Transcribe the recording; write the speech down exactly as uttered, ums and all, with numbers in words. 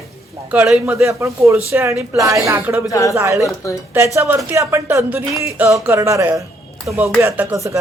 कढईमध्ये आपण कोळसे आणि प्लाय, लाकडं बिकडं जाळले, त्याच्यावरती आपण तंदुरी अ, करणार आहे. तर बघूया आता कसं.